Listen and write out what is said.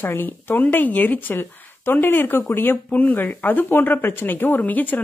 சளி, தொண்டை எரிச்சல், தொண்டையில் இருக்கக்கூடிய புண்கள் அது போன்ற பிரச்சனைக்கும் ஒரு மிகச்சிறந்த.